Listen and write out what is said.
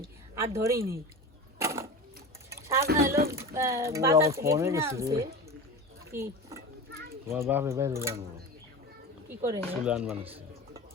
আর ধরেই নেই। সাজনা হলো বাজার থেকে কিনে আনছে। কি? তোমার বাপে বাইরে জানো। কি করে? চুলে আন বানাইছে।